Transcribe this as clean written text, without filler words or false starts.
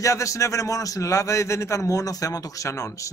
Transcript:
Δεν συνέβαινε μόνο στην Ελλάδα ή δεν ήταν μόνο θέμα των χριστιανών.